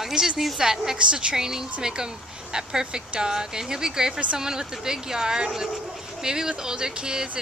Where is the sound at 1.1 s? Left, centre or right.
Right.